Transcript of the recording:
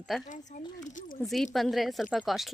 Jeep ಅಂದರೆ ಸ್ವಲ್ಪ costly.